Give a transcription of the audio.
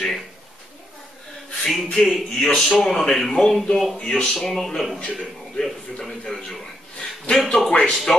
Finché io sono nel mondo, io sono la luce del mondo. E ha perfettamente ragione. Detto questo,